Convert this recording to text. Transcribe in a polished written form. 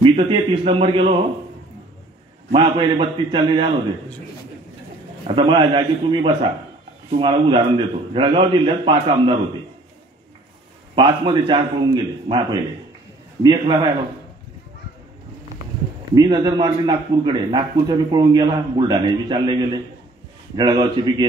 मी तर 33 नंबर गेलो हो. माझ्या पहिले 32 चालले जाल होते. आता माझ्या जागी तुम्ही बसा, तुम्हाला उदाहरण देतो. जळगाव जिल्ह्यात 5 आमदार होते, 5 मध्ये 4 पळून गेले माझ्या पहिले, मी एकला राहिलो. मी नजर मारली नागपूरकडे, नागपूरच्या बी पळून गेला, बुलढाणे बी चालले गेले, जळगावचे बी गेले.